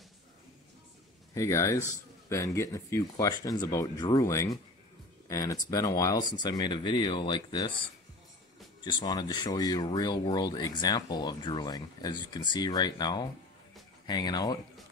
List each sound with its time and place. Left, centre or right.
1.3 s speech: centre
8.8 s speech: centre